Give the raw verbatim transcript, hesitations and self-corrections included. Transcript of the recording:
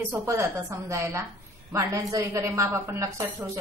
सोपं जातं समजायला. भांड्यांचं वगैरे माप आपण लक्षात ठेवू शकतो.